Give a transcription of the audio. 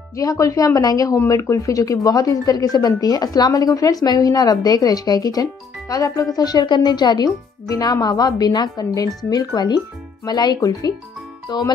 जी हाँ, कुल्फ़ी हम बनाएंगे होममेड कुल्फ़ी, जो कि बहुत इजी तरीके से बनती है। अस्सलाम वालेकुम फ्रेंड्स, मैं हूं हिना और आप देख रहे हैं HK kitchen. तो आज आप लोगों के साथ शेयर करने जा रही हूँ बिना मावा बिना कंडेंस मिल्क वाली मलाई कुल्फ़ी। तो